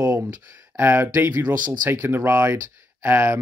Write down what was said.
Davy Russell taking the ride.